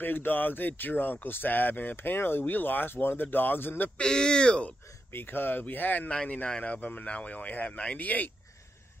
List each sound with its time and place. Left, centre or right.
0.0 s speech: left
4.0 s speech: centre
5.1 s speech: left